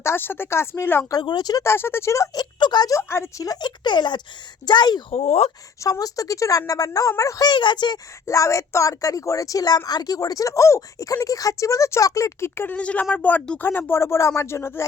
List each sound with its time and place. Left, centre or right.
0.0 s speech: left
1.2 s speech: left
1.6 s speech: left
2.3 s speech: left
2.9 s speech: left
3.4 s speech: left
5.8 s a woman's voice: left
7.4 s speech: left
8.3 s a woman's voice: left
12.5 s speech: left